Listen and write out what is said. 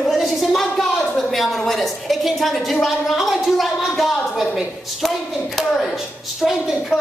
Witness, he said, my God's with me, I'm going to witness. It came time to do right and wrong. I'm going to do right, my God's with me. Strength and courage. Strength and courage.